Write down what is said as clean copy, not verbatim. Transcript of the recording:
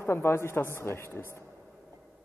Dann weiß ich, dass es recht ist.